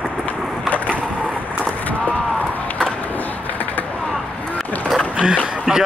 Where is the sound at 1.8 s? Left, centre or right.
Left.